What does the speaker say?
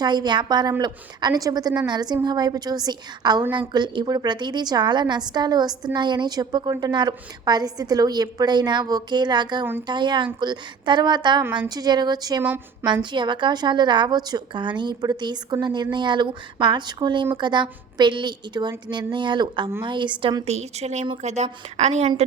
వ్యాపారంలో అని చెబుతున్న నరసింహ వైపు చూసి, అవును అంకుల్, ఇప్పుడు ప్రతిదీ చాలా నష్టాలు వస్తున్నాయని చెప్పుకుంటున్నారు. పరిస్థితులు ఎప్పుడైనా ఒకేలాగా ఉంటాయా అంకుల్? తర్వాత మంచి జరగొచ్చేమో, మంచి అవకాశాలు రావచ్చు. కానీ ఇప్పుడు తీసుకున్న నిర్ణయాలు మార్చుకోలేము కదా. పెళ్ళి ఇటువంటి నిర్ణయాలు అమ్మాయి ఇష్టం తీర్చలేము కదా అని అంటున్నారు.